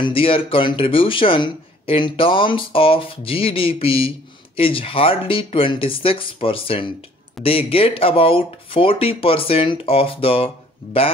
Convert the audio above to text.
And their contribution in terms of GDP is hardly 26%. They get about 40% of the